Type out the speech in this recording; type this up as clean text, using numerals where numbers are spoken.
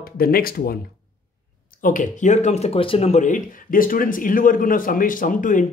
The next one. Okay, here comes the question number 8. Dear students, ಇಲ್ಲಿವರೆಗೂ ನಾವು sum to